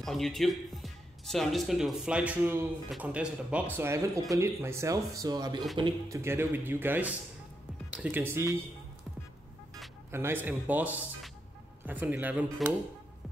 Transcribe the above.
On YouTube. So I'm just going to fly through the contents of the box. So I haven't opened it myself, so I'll be opening it together with you guys. You can see a nice embossed iPhone 11 Pro.